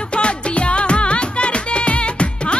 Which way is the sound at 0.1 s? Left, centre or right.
Left.